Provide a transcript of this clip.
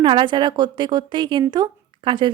নাড়াচাড়া করতে করতেই কিন্তু কাঁচা।